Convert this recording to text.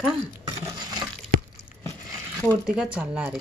పూర్తిగా చల్లారి.